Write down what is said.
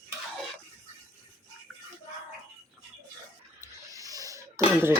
তো বন্ধুরা।